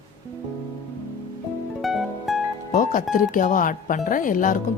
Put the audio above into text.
இப்போது கத்திரிக்காவை ஆட் பண்ணுறேன். எல்லாருக்கும்.